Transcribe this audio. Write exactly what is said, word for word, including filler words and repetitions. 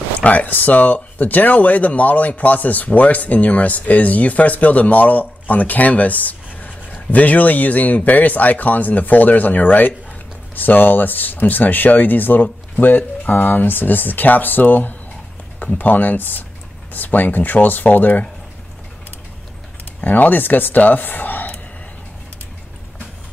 All right, so the general way the modeling process works in Numerous is you first build a model on the canvas, visually using various icons in the folders on your right. So let's, I'm just gonna show you these a little bit. Um, so this is capsule, components, display and controls folder, and all these good stuff.